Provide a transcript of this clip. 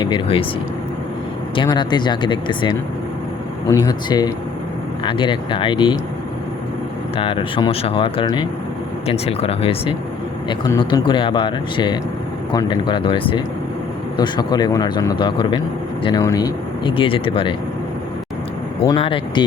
বের হয়েছি। ক্যামেরাতে যাকে দেখতেছেন উনি হচ্ছে আগের একটা আইডি, তার সমস্যা হওয়ার কারণে ক্যান্সেল করা হয়েছে। এখন নতুন করে আবার সে কন্টেন্ট করা ধরেছে। তো সকলে ওনার জন্য দোয়া করবেন যেন উনি এগিয়ে যেতে পারে। ওনার একটি।